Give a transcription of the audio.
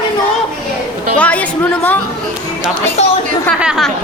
Bias mo naman. Tapos,